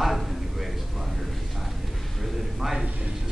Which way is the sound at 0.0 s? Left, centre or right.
Centre.